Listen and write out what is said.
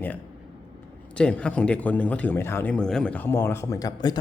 เนี่ย จะเห็นภาพของเด็กคนหนึ่งเขาถือไม้เท้าในมือแล้วเหมือนกับเขามองแล้วเขาเหมือนกับเอ้ย